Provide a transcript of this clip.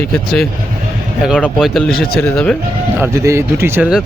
ক্ষেত্রে 11টা 45-এ ছেড়ে যাবে। আর যদি এই দুটি ছেড়ে যায়।